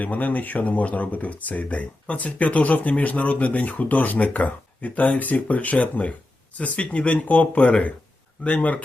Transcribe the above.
Іменини, що не можна робити в цей день. 25 жовтня Міжнародний день художника. Вітаю всіх причетних. Всесвітній день опери. День.